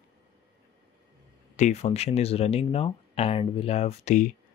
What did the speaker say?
The function is running now, and we'll have the